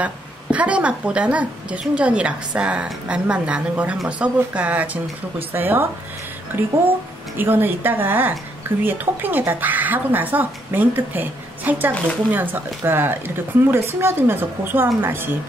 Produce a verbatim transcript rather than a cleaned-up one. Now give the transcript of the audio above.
카레 맛보다는 이제 순전히 락사 맛만 나는 걸 한번 써볼까 지금 그러고 있어요. 그리고 이거는 이따가 그 위에 토핑에다 다 하고 나서 맨 끝에 살짝 녹으면서, 그러니까 이렇게 국물에 스며들면서 고소한 맛이.